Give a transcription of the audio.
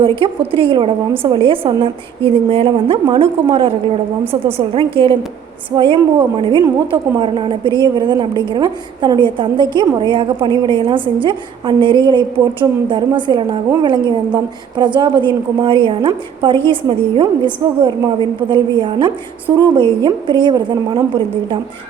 வரைக்கும் புத்திரிகளோட வம்சவழியை சொன்னேன். இதுக்கு மேலே வந்து மனுக்குமாரர்களோட வம்சத்தை சொல்கிறேன் கேளு. ஸ்வயம்புவ மனுவின் மூத்த குமாரனான பிரியவிரதன் அப்படிங்கிறவன் தன்னுடைய தந்தைக்கு முறையாக பணிவிடையெல்லாம் செஞ்சு அந்நெறிகளை போற்றும் தர்மசீலனாகவும் விளங்கி வந்தான். பிரஜாபதியின் குமாரியான பர்ஹிஸ்மதியையும் விஸ்வகர்மாவின் புதல்வியான சுரூபையையும் பிரியவிரதன் மனம் புரிந்துகிட்டான்.